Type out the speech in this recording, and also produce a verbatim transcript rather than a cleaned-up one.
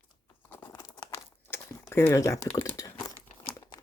그냥 여기 앞에 거 뜯자.